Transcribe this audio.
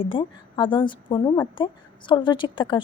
ಅದೊಂದು ಸ್ಪೂನು ಮತ್ತು ಸ್ವಲ್ಪ ರುಚಿಗೆ ತಕ್ಕಷ್ಟು.